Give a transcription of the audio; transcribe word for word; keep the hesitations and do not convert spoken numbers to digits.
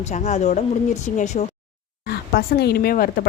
அதோட முடிஞ்சிருச்சுங்க ஷோ. பசங்க இனிமேல் வருத்தப்பட.